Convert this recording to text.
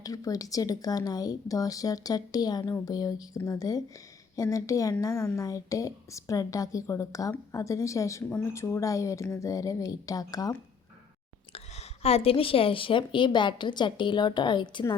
പൊരിച്ചെടുക്കാനായി ദോശ ചട്ടിയാണ് ഉപയോഗിക്കുന്നത്. എന്നിട്ട് എണ്ണ നന്നായിട്ട് സ്പ്രെഡാക്കി കൊടുക്കാം. അതിനുശേഷം ഒന്ന് ചൂടായി വരുന്നത് വരെ വെയിറ്റാക്കാം. അതിനുശേഷം ഈ ബാറ്റർ ചട്ടിയിലോട്ട് ഒഴിച്ച്.